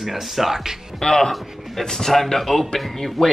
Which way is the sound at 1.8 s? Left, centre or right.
Centre.